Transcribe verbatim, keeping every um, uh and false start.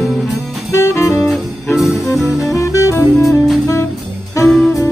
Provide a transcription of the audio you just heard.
(no speech)